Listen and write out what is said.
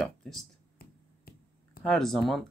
Test. Her zaman.